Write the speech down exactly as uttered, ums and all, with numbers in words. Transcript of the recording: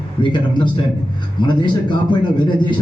We can understand. మన దేశం కాకపోయినా వేరే దేశం.